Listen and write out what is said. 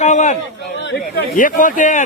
51, 71.